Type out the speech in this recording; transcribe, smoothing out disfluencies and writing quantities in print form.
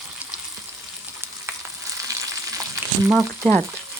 मग त्यात.